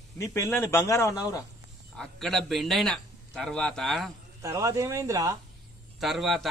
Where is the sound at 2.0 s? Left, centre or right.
Centre.